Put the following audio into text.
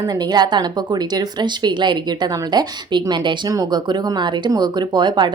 എന്നുണ്ടെങ്കിൽ ആ തണുപ്പ് കൂടിയിട്ട് ഒരു ഫ്രഷ് ഫീൽ ആയിരിക്കും കേട്ടോ. നമ്മളുടെ പിഗ്മെൻറ്റേഷനും മുഖക്കുരുക്കെ മാറിയിട്ട് മുഖക്കുരു പോയ പാട്.